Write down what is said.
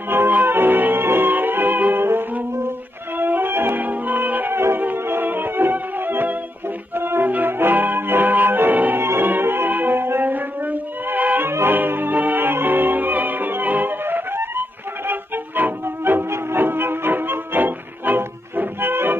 (no speech)